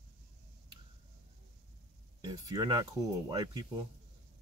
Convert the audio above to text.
If you're not cool with white people,